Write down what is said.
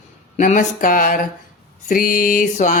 नमस्कार. श्री स्वामी.